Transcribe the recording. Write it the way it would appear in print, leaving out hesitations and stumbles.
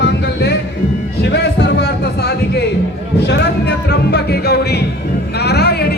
मांगल्ये Shive Sarvarth साधिके Sharanya त्र्यंबके Gauri Narayani.